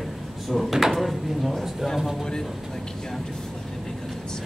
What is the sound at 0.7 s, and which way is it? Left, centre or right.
Speech, centre.